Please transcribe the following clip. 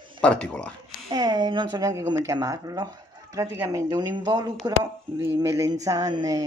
Particolare. E non so neanche come chiamarlo. Praticamente un involucro di melenzane.